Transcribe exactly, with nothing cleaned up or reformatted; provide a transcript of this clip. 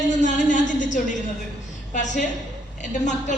എന്നാണ് ഞാൻ ചിന്തിച്ചുകൊണ്ടിരുന്നത്. പക്ഷേ എന്റെ മക്കൾ.